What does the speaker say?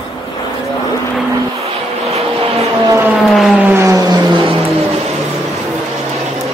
(no speech)